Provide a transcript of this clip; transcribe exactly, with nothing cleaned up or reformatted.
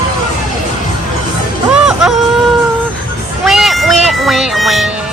Oh, oh. Wee, wee, wee, wee.